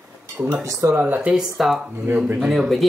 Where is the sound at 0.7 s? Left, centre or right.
Right.